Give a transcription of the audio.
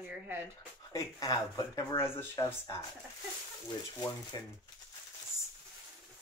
Your head. I have, but never as a chef's hat, which one can.